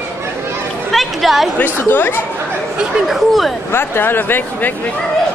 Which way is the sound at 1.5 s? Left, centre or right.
Left.